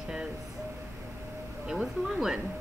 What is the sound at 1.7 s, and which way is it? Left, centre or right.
Speech, centre.